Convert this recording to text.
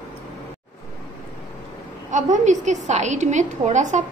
अब हम इसके साइड में थोड़ा सा